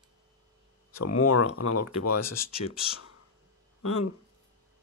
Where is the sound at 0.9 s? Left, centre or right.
Left.